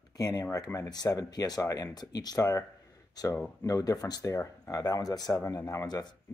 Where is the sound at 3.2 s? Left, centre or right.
Left.